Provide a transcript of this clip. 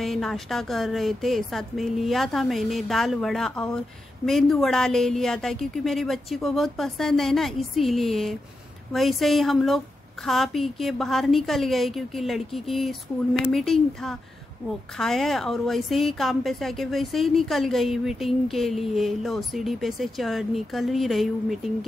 नाश्ता कर रहे थे, साथ में लिया था मैंने दाल वड़ा और मेंदू वड़ा ले लिया था, क्योंकि मेरी बच्ची को बहुत पसंद है ना, इसीलिए। वैसे ही हम लोग खा पी के बाहर निकल गए, क्योंकि लड़की की स्कूल में मीटिंग था, वो खाया और वैसे ही काम पे से आके वैसे ही निकल गई मीटिंग के लिए। लो सीढ़ी पे से चढ़ निकल ही रही हूँ मीटिंग।